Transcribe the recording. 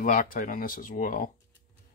Loctite on this as well.